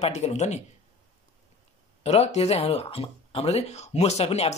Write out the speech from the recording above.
Particle हुन्छ नि, र त्यो चाहिँ हाम्रो चाहिँ मोइस्चर पनि।